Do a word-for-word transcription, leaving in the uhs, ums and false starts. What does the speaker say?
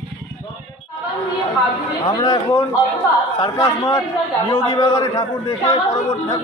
আমরা এখন সার্কাস মাঠ নিয়োগী বাগানে ঠাকুর দেখে পরবর্তী ঠাকুর।